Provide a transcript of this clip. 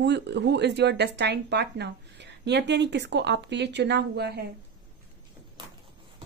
Who is your destined partner. नियति यानी किसको आपके लिए चुना हुआ है।